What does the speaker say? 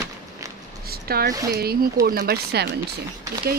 Start ले रही हूँ कोड नंबर 7 से, ठीक है।